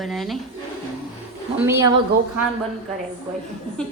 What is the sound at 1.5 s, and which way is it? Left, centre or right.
Speech, centre.